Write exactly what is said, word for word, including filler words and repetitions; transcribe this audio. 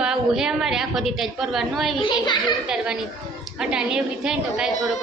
આવું હે અમારે આખો દી તાજ પરવાર ન આવી કે વિડીયો ઉતારવાની. અટા નેવરી થાય ને તો કાંઈ થોડોક.